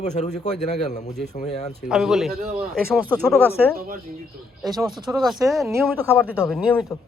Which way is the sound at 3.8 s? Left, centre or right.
Right.